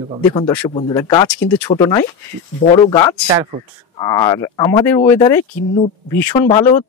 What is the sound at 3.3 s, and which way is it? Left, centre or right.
Speech, centre.